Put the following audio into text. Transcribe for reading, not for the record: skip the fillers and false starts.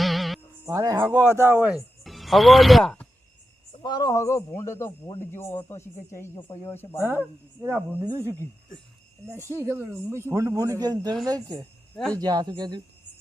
મારે હગો હતા હોય, હગો લ્યા. તમારો હગો ભૂંડ હતો, ભૂંડ જેવો હતો, શી કે ચઈ ગયો પડ્યો છે. હા, એના ભૂંડનું શું કીધું? એટલે શી ખબર હું શું? ભૂંડ ભૂંડ કે તમે નહીં કે એ જ્યાં શું કીધું?